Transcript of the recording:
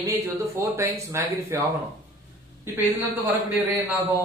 Image வந்து 4 times magnify ஆகணும். இப்போ இதுல இருந்து வரக்கூடிய ரே என்ன ஆகும்?